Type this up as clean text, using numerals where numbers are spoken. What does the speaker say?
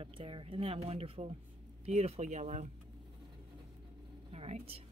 Up there. Isn't that wonderful? Beautiful yellow. All right.